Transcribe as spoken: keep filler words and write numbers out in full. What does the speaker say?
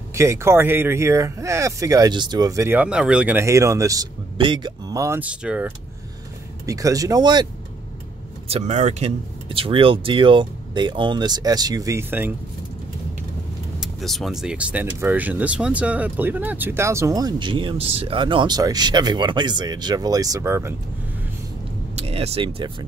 Okay, car hater here. Eh, I figure I just do a video. I'm not really gonna hate on this big monster because you know what? It's American. It's real deal. They own this S U V thing. This one's the extended version. This one's, uh, believe it or not, two thousand one G M C. Uh, no, I'm sorry, Chevy. What am I saying? Chevrolet Suburban. Yeah, same difference.